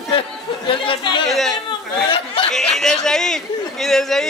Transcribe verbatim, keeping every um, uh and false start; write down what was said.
Y, de- y- y desde ahí, y desde ahí.